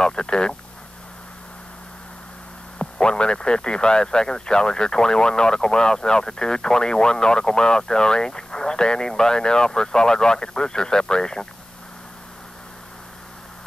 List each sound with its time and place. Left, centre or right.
0.0 s speech: left
2.8 s speech: left